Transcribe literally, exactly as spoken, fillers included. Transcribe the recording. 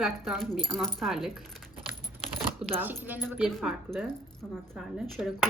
Bıraktan bir anahtarlık. Bu da bir farklı anahtarlık. Şöyle.